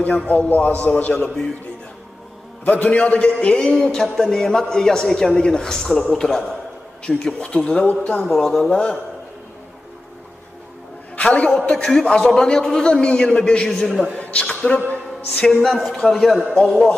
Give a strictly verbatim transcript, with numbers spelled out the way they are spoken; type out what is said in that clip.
Alloh azza va jalla buyuk deydi. Va dunyodagi eng katta ne'mat egasi ekanligini his qilib o'tiradi. Chunki qutuldida o'tdan, birodarlar. Haligi o'tda kuyib azoblanyotgandi-da ming yilmi, besh yuz yilmi chiqib turib, sendan qutqargan Alloh.